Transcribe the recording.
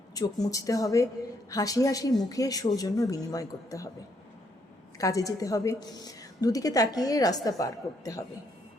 চোখ মুছতে হবে, হাসি হাসি মুখে সৌজন্য বিনিময় করতে হবে। কাজে যেতে হবে, দুদিকে তাকিয়ে রাস্তা পার করতে হবে।